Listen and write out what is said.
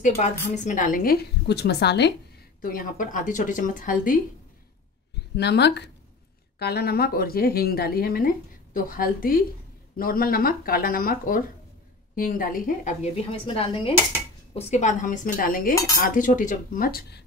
उसके बाद हम इसमें डालेंगे कुछ मसाले। तो यहाँ पर आधी छोटी चम्मच हल्दी, नमक, काला नमक और ये हींग डाली है मैंने। तो हल्दी, नॉर्मल नमक, काला नमक और हींग डाली है। अब ये भी हम इसमें डाल देंगे। उसके बाद हम इसमें डालेंगे आधी छोटी चम्मच।